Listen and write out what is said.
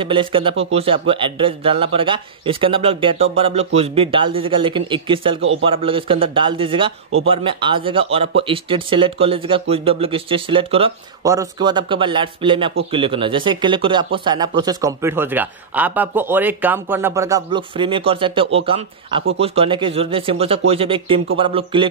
पहले इसके अंदर आपको कुछ आपको एड्रेस डालना पड़ेगा। इसके अंदर आप लोग date of birth आप लोग कुछ भी डाल दीजिएगा, लेकिन 21 साल के ऊपर आप लोग इसके अंदर डाल दीजिएगा, ऊपर में आ जाएगा। और आपको स्टेट सेलेक्ट कर लीजिएगा, कुछ भी आप लोग स्टेट सेलेक्ट करो। और उसके बाद आपके पास let's play में आपको क्लिक करना है। जैसे क्लिक करो आपको sign up process complete हो जाएगा। आपको और एक काम करना पड़ेगा, आप लोग फ्री में कर सकते हो वो काम, आपको कुछ करने की जरूरत नहीं। सिंपल सा कोई से भी एक टीम के ऊपर आप लोग क्लिक।